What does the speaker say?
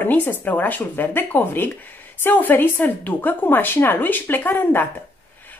Pornise spre orașul verde, Covrig se oferi să-l ducă cu mașina lui și plecară îndată.